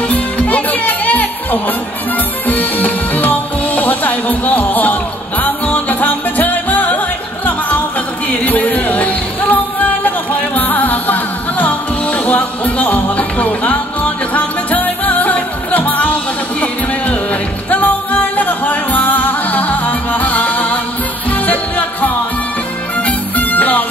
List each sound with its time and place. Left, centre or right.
0.1 s music: left
8.5 s music: left